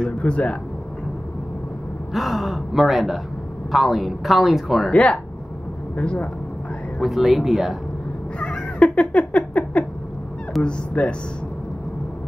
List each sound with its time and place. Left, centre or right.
0.2 s speech: left
2.1 s speech: centre
4.9 s speech: left
7.0 s speech: centre
8.4 s cat: left
10.6 s speech: centre